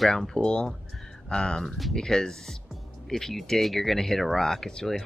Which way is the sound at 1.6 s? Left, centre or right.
Centre.